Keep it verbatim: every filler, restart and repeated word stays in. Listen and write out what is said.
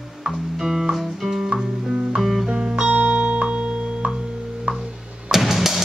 (no speech)